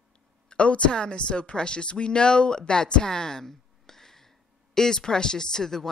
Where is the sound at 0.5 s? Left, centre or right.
Left.